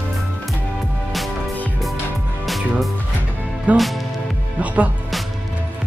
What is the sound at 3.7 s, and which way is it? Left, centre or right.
Speech, right.